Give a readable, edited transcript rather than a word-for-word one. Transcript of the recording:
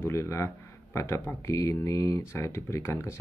Alhamdulillah pada pagi ini saya diberikan kesehatan.